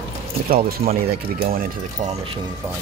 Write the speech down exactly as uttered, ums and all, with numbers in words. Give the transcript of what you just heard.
Look at all this money that could be going into the claw machine fund.